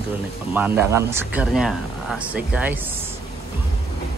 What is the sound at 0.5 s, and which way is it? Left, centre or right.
Speech, centre.